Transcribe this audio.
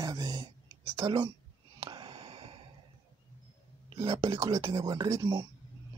De Stallone. La película tiene buen ritmo.